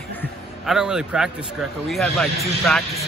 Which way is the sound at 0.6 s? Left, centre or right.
Centre.